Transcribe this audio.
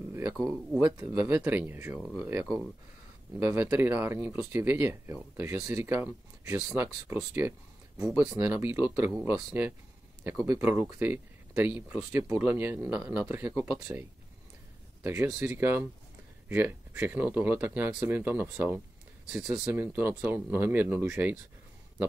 Jako ve veterině, že jo? Jako ve veterinární prostě vědě, jo? Takže si říkám, že Snax prostě vůbec nenabídlo trhu vlastně jakoby produkty, který prostě podle mě na trh jako patří. Takže si říkám, že všechno tohle tak nějak jsem jim tam napsal. Sice jsem jim to napsal mnohem jednodušejc.